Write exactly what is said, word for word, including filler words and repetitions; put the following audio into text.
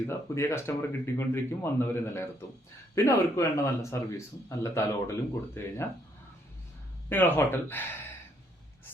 പുതിയ കസ്റ്റമർ കിട്ടിക്കൊണ്ടിരിക്കും, വന്നവരെ നിലനിർത്തും. പിന്നെ അവർക്ക് വേണ്ട നല്ല സർവീസും നല്ല തലോടലും കൊടുത്തു കഴിഞ്ഞാൽ നിങ്ങളുടെ ഹോട്ടൽ.